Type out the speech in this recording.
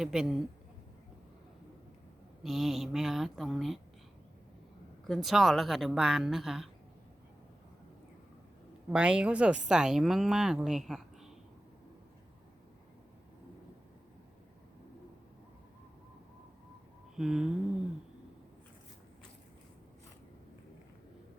เป็น นี่เห็นไหมคะตรงนี้ ขึ้นช่อแล้วค่ะเดี๋ยวบานนะคะ ใบเขาสดใสมาก ๆ เลยค่ะ